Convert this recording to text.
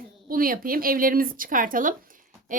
Bunu yapayım. Evlerimizi çıkartalım.